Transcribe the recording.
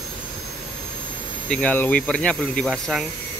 Tinggal wipernya belum dipasang.